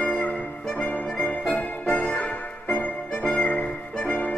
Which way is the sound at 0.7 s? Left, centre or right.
Left.